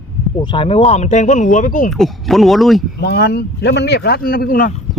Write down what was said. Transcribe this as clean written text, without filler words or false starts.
โอ้สายไม่ว่ามันแทงพ้นหัวพี่กุ้ง โอ้พ้นหัวเลย มันแล้วมันเรียกรัดนะพี่กุ้งนะ